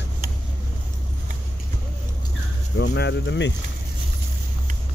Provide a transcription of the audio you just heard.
Don't matter to me.